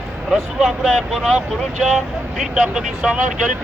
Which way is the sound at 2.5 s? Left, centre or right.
Centre.